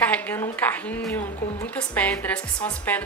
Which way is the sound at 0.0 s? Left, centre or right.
Centre.